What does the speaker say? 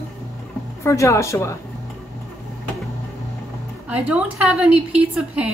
for Joshua. I don't have any pizza pan.